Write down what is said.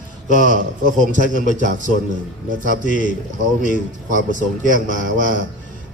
ก็คงใช้เงินบริจาคส่วนหนึ่งนะครับ ที่เขามีความประสงค์แจ้งมาว่า